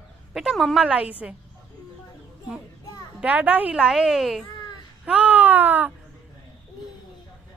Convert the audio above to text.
बेटा मम्मा लाई इसे, डैडा ही लाए। हाँ।